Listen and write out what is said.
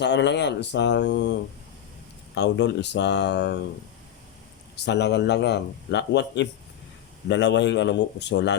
Ano lang yan, isang tawag doon, isang salangan lang yan. What if dalawa yung ano mo, so.